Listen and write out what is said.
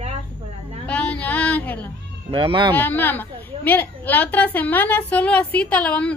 Vaya, doña Ángela. Vea, mamá. Vea, mamá. Mire, la otra semana solo a cita la vamos.